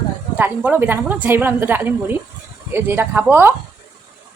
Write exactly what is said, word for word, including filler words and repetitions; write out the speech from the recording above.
ডালিম বলো, বেদানা বলো, যাই বলো, আমি তো ডালিম বলি। এই যে এটা খাবো।